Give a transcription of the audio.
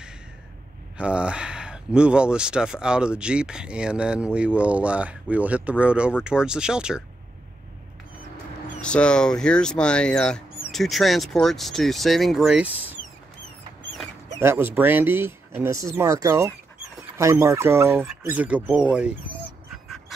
Move all this stuff out of the Jeep, and then we will hit the road over towards the shelter. So here's my two transports to Saving Grace. That was Brandy, and this is Marco. Hi, Marco. He's a good boy.